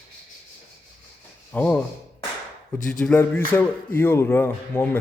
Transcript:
Ama o civcivler büyüse iyi olur ha Muhammed.